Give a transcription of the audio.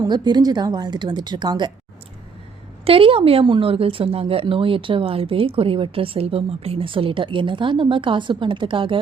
அவங்க பிரிஞ்சு தான் வாழ்ந்துட்டு வந்துட்டு இருக்காங்க. தெரியாமையா முன்னோர்கள் சொன்னாங்க, நோயற்ற வாழ்வே குறைவற்ற செல்வம் அப்படின்னு சொல்லிட்டு. என்னதான் நம்ம காசு பணத்துக்காக